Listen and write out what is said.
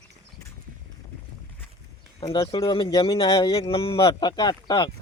અને રસોડું અમે જમીન આવ્યો, એક નંબર ટકાટક.